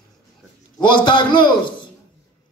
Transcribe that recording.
Was diagnosed.